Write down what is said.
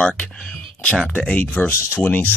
Mark chapter 8, verses 20.